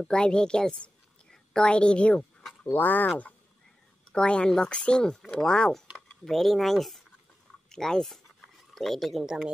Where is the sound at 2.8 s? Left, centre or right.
Left.